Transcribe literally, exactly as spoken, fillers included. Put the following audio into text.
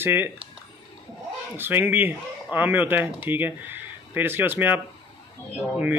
से स्विंग भी आर्म में होता है, ठीक है। फिर इसके बाद में आप।